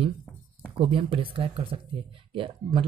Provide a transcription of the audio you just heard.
को भी हम प्रिस्क्राइब कर सकते हैं। या मतलब।